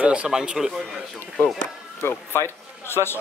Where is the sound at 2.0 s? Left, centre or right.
Left.